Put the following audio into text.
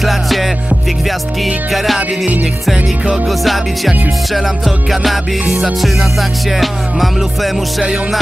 Klacie, dwie gwiazdki i karabin i nie chcę nikogo zabić. Jak już strzelam, to kanabis. Zaczyna tak się, mam lufę, muszę ją.